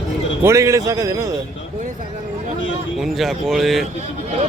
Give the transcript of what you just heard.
ಕೋಳಿ ಗಿಳಿ ಸಾಕೋದೇನದು? ಹುಂಜ, ಕೋಳಿ.